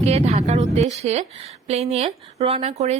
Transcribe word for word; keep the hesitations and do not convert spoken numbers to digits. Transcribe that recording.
ঢাকার উদ্দেশ্যে প্লেনে রওনা করে।